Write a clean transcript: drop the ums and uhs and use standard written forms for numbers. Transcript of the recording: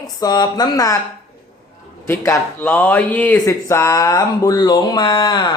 สอบน้ำหนัก พิกัด 123 บุญหลงมา